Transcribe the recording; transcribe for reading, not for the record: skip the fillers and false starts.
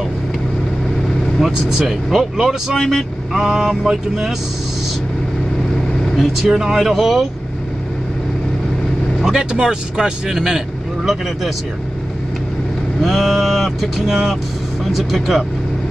What's it say? Oh, load assignment. I'm liking this. And it's here in Idaho. I'll get to Morris's question in a minute. We're looking at this here. Picking up. When's it pick up?